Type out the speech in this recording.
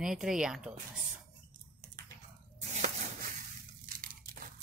Penetre ya todas.